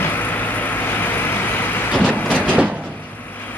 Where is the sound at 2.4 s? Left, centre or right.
Right.